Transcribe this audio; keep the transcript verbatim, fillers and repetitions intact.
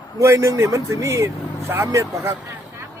หน่วยหนึ่งนี่มันสิมีสามเม็ดป่ะครับ อ่าสาม